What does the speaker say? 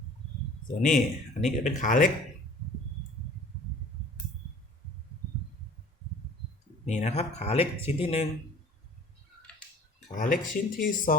ส่วนนี้อันนี้จะเป็นขาเล็ก นี่นะครับขาเล็กชิ้นที่ 1 ขาเล็กชิ้นที่